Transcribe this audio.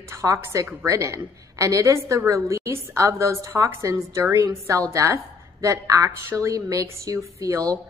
Toxic ridden. And it is the release of those toxins during cell death that actually makes you feel